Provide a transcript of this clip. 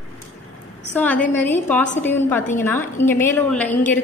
So அதேமாதிரி பாசிட்டிவ்னு பார்த்தீங்கன்னா இங்கே மேலே உள்ள இங்கே.